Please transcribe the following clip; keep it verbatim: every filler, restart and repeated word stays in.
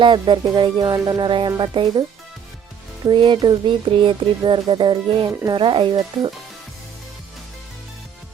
ಅಭ್ಯರ್ಥಿಗಳಿಗೆ ಒಂದು ನೂರ ಎಂಬತ್ತೈದು, two A two B three A three B ವರ್ಗದವರಿಗೆ ಎಂಟುನೂರ ಐವತ್ತು.